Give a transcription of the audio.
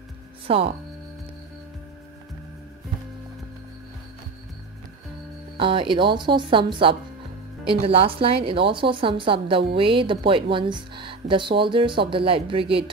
So it also sums up, in the last line, it also sums up the way the poet wants the soldiers of the Light Brigade.